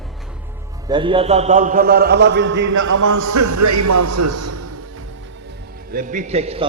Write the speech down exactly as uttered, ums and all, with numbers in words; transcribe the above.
Deryada dalgalar alabildiğine amansız ve imansız. Ve bir tek